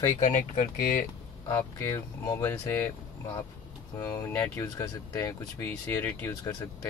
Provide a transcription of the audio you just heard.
Wifi connect करके आपके mobile से आप नेट यूज़ कर सकते हैं, कुछ भी share it use कर सकते हैं।